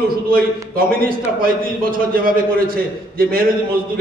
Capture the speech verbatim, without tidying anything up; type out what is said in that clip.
শুধু ওই কমিউনিস্টরা পঁয়ত্রিশ বছর যেভাবে করেছে যে মেহনতি মজদুর।